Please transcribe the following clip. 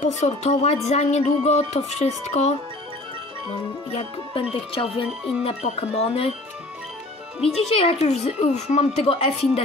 Posortować za niedługo to wszystko. No, jak będę chciał inne Pokemony. Widzicie, jak już mam tego F in the.